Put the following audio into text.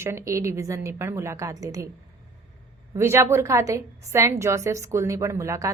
એ ડિવિઝનની પણ મુલાકાત લીધી. વિજાપુર ખાતે સેન્ટ જોસેફ સ્કૂલની પણ મુલાકાત.